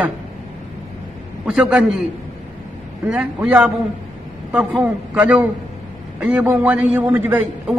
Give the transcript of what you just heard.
وسوق ويابوا طبخوا كلوا، يجيبون وين يجيبون من دبي.